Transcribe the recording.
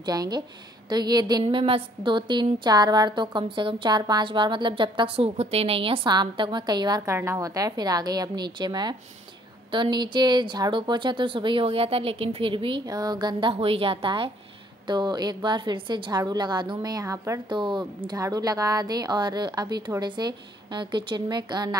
जाएंगे। तो ये दिन में मैं 2-3-4 बार तो कम से कम 4-5 बार, मतलब जब तक सूखते नहीं है शाम तक मैं कई बार करना होता है। फिर आ गई अब नीचे मैं, तो नीचे झाड़ू पोछा तो सुबह ही हो गया था, लेकिन फिर भी गंदा हो ही जाता है। तो एक बार फिर से झाड़ू लगा दूँ मैं यहाँ पर, तो झाड़ू लगा दें। और अभी थोड़े से किचन में।